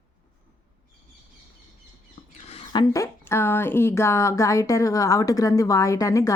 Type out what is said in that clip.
అంటే ఈ గాయిటర్ అవటి గ్రంథి వాయటాన్ని.